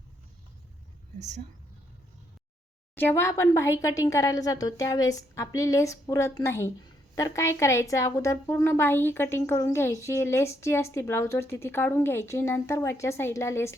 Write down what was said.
असं. जेव्हा आपण बाही कटिंग करायला जातो त्यावेळेस आपली लेस पुरत नाही, तर काय करायचं, अगोदर पूर्ण बाही कटिंग करून घ्यायची, लेस जी असते ब्लाऊजवरती ती काढून घ्यायची, नंतर वरच्या साईडला लेस.